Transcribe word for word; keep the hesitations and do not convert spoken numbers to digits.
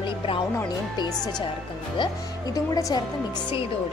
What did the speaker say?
ഈ brown onion paste ചേർക്കുന്നത്. ഇതും കൂടെ ചേർത്ത് മിക്സ് ചെയ്ത്.